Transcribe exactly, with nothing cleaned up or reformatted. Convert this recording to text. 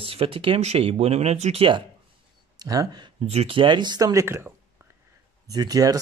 سیفەتێکی هەمیشەیی، بۆ نمونە جوتیار، ها، جوتیاری ستەم لێکراو، جوتیار.